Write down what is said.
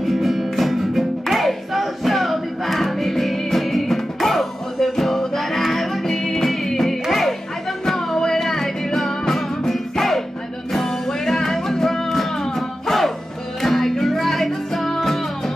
Hey, so show me family. Ho, all the blood that I will bleed. Hey, I don't know where I belong. Hey, I don't know where I went wrong. Ho, but I can write a song.